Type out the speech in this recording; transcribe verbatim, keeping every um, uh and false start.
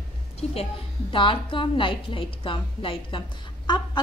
ठीक है, dark come light, light come light come. आप।